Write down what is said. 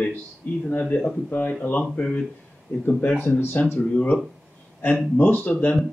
Even if they occupy a long period in comparison with Central Europe, and most of them